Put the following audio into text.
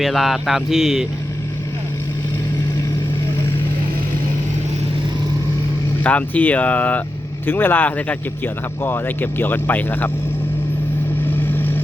วลาตามที่ ถึงเวลาในการเก็บเกี่ยวนะครับ ก็ได้เก็บเกี่ยวกันไปนะครับ